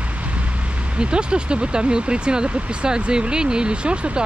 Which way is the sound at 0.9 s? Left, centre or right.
Centre.